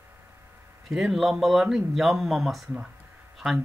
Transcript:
Fren lambalarının yanmamasına hangi